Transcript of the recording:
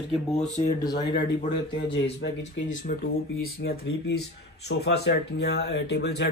के बहुत से डिज़ाइन रेडी पड़े होते हैं जहेज़ पैकेज के, जिसमें 2 पीस या 3 piece sofa set या टेबल सेट।